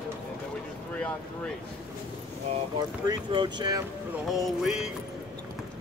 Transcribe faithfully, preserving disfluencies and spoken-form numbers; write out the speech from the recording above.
And then we do three on three. Um, our free throw champ for the whole league.